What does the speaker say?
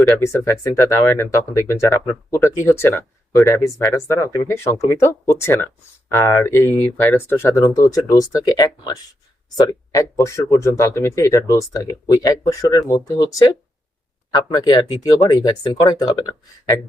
র্যাবিসের ভ্যাকসিনটা দেওয়ায় নেন, তখন দেখবেন যারা আপনার কুকুরটা কি হচ্ছে না, ওই র্যাবিস ভাইরাস দ্বারা আলটিমেটলি সংক্রমিত হচ্ছে না। আর এই ভাইরাসটা সাধারণত হচ্ছে ডোজ থাকে 1 মাস, সরি 1 বছর পর্যন্ত আলটিমেটলি এটা ডোজ থাকে। ওই 1 বছরের মধ্যে হচ্ছে আপনাকে আর দ্বিতীয়বার এই ভ্যাকসিন করাইতে হবে না। এক